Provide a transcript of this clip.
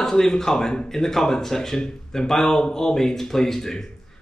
To leave a comment in the comment section, then by all means, please do.